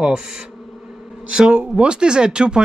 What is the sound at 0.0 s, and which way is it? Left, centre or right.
Speech, right.